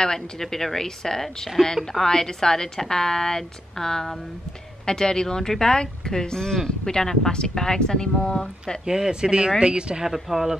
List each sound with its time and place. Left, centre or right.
0.0 s a woman's voice: centre
8.8 s speech: centre
10.0 s speech: centre